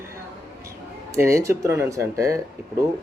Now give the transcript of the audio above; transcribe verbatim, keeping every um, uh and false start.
నేనేం చెప్తున్నాను అంటే ఇప్పుడు.